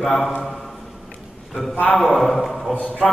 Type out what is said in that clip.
About the power of